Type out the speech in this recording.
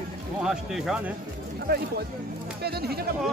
Vão rastejar, né? Aí pode. Perdeu de jeito, acabou.